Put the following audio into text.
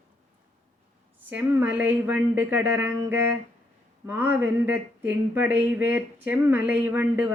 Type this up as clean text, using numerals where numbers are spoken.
செம்மலை வண்டு கடரங்க மாவென்ற திண்படை வேற் செம்மலை வண்டு.